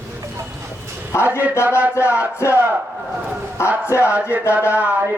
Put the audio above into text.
अजित दादाचं आजचं अजित दादा आणि.